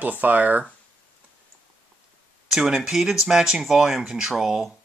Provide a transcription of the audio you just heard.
Amplifier to an impedance matching volume control.